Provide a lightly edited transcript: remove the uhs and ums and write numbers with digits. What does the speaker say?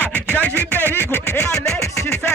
Jardim Perigo é a Next.